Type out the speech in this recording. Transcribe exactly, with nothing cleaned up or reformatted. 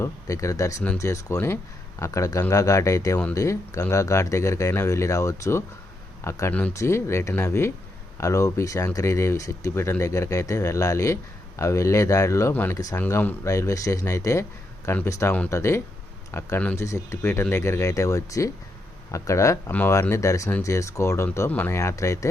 దగ్గర దర్శనం చేసుకొని అక్కడ గంగా ఘాట్ అయితే ఉంది. గంగా ఘాట్ దగ్గరికైనా వెళ్ళి రావచ్చు. అక్కడ నుంచి రిటర్న్ అవి అలోపి శాంకరీదేవి శక్తిపీఠం దగ్గరకు అయితే వెళ్ళాలి. ఆ వెళ్ళే దారిలో మనకి సంగం రైల్వే స్టేషన్ అయితే కనిపిస్తూ ఉంటుంది. అక్కడ నుంచి శక్తిపీఠం దగ్గరికి అయితే వచ్చి అక్కడ అమ్మవారిని దర్శనం చేసుకోవడంతో మన యాత్ర అయితే.